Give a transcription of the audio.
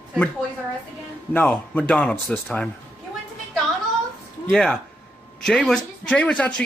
To Toys R Us again? No, McDonald's this time. You went to McDonald's? Yeah. Jay was actually